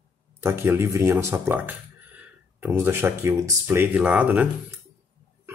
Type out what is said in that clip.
Tá aqui a livrinha nossa placa. Então vamos deixar aqui o display de lado, né?